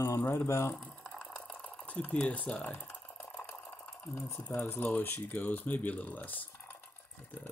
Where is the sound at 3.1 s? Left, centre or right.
Left.